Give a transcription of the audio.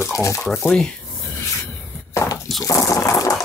Recall correctly. So.